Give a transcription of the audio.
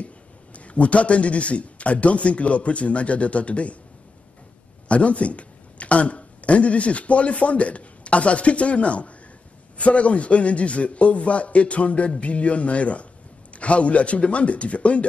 Without NDDC, I don't think you'll operate in the Niger Delta today. I don't think. And NDDC is poorly funded. As I speak to you now, federal government is owing NDDC over 800 billion naira. How will you achieve the mandate if you're owing them?